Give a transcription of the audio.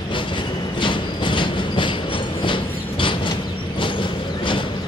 (no speech)